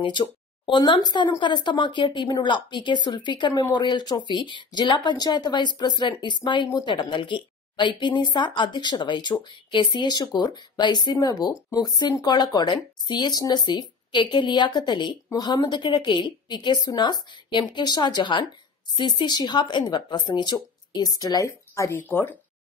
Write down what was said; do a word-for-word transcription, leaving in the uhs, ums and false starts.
പ്രസംഗിച്ചു. ഒന്നാം സ്ഥാനം കരസ്ഥമാക്കിയ ടീമിനുള്ള P K Zulfikar memorial trophy ജില്ലാ പഞ്ചായത്ത് വൈസ് പ്രസിഡന്റ് ഇസ്മായിൽ മൂത്തേടം നൽകി. വൈ പി നിസാർ അധ്യക്ഷത വഹിച്ചു. K C A Shukkur, Y C Mehboob, Muhsin Kolakkodan, C H Naseef, K K Liyakath Ali, Muhammad Kizhakkayil, P K Sunas, M K Shah Jahan, C C Shihab എന്നിവർ പ്രസംഗിച്ചു. East live, Areekode.